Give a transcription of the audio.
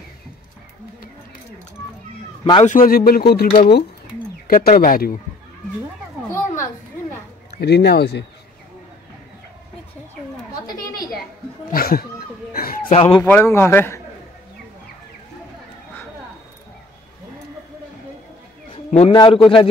ମାଉସୀ ଘର ଯିବୁ ବୋଲି କହୁଥିଲୁ ବାବୁ, କେତେବେଳେ ବାହାରିବୁ? ରୀନା ମାଉସୀ। ସବୁ ପଳେଇବୁ ଘରେ। ମୁନା ଆହୁରି କହୁଥିଲା।